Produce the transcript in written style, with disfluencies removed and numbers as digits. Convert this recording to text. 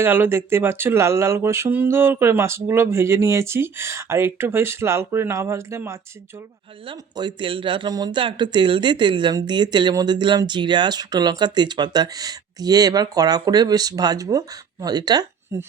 গেল, দেখতে পাচ্ছ লাল লাল করে সুন্দর করে মাছগুলো ভেজে নিয়েছি। আর একটু বেশ লাল করে না ভাজলে মাছের ঝোল ভাজলাম। ওই তেলটার মধ্যে একটু তেল দিয়ে তেল দিলাম, দিয়ে তেলের মধ্যে দিলাম জিরা, শুকনো লঙ্কা, তেজপাতা দিয়ে এবার কড়া করে বেশ ভাজবো এটা।